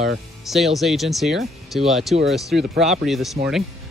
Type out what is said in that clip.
Our sales agents here to tour us through the property this morning.